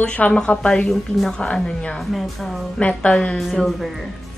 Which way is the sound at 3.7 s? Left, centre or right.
Centre.